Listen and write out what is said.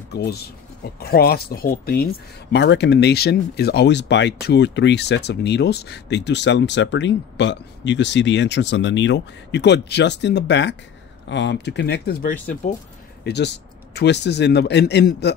Goes across the whole thing. My recommendation is always buy 2 or 3 sets of needles. They do sell them separately, but you can see the entrance on the needle. You go just in the back. To connect is very simple. It just twists in the, and the